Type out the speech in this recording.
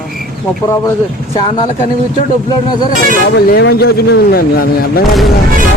30 రూపాయలు చాలా కని కూర్చో డబ్బులు అడిగినా సరే. బాబు లేవని చెబుతున్నాను, నాకు అర్థం కాదు.